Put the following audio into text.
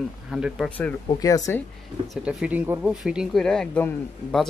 100% ওকে আছে। সেটা ফিটিং করব, ফিটিং করে একদম বাজার।